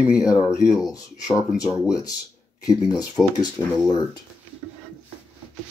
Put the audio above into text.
Enemy at our heels sharpens our wits, keeping us focused and alert.